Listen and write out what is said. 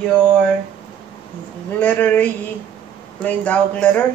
Your glittery blinged out glitter.